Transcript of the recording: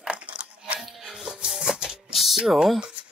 So.